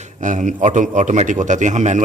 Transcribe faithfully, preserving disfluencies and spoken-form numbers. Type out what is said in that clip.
Auto automatic होता है। तो यहाँ मैनुअल।